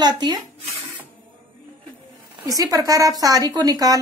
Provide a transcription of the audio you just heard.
आती है। इसी प्रकार आप सारी को निकाल।